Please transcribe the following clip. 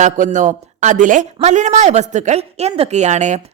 ക്കുന്നു. അതിലെ മലിനമായ വസ്തുക്കൾ എന്തൊക്കെയാണ്?